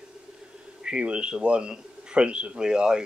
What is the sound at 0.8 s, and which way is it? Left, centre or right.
A man's voice, centre.